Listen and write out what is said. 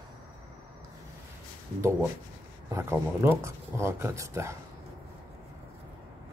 ندور هكا مغلوق وهكا تفتح.